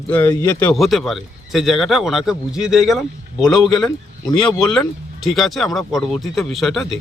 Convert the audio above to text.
ইয়েতে হতে পারে, সেই জায়গাটা ওনাকে বুঝিয়ে দিয়ে গেলাম, বলেও গেলেন, উনিও বললেন ঠিক আছে, আমরা পরবর্তীতে বিষয়টা দেখব।